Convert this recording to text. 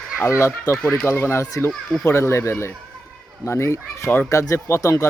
আল্লাহর তো পরিকল্পনা ছিল উপরের লেভেলে, মানে সরকার যে পতন।